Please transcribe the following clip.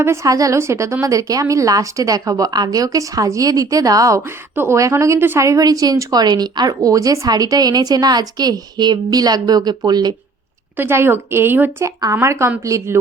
সাজালো সেটা তোমাদেরকে আমি লাস্টে দেখাবো, আগে ওকে সাজিয়ে দিতে দাও। তো ও এখনও কিন্তু শাড়ি ফাড়ি চেঞ্জ করেনি, আর ও যে শাড়িটা এনেছে না আজকে, হেভি লাগবে ওকে পরলে। তো যাই হোক, এই হচ্ছে আমার কমপ্লিট লুক।